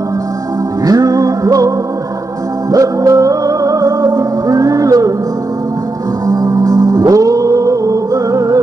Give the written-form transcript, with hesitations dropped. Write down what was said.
You blow that love is feeling. Oh,